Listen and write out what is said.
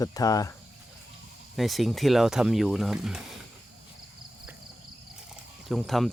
ศรัทธาในสิ่งที่เราทำอยู่นะครับ จงทำ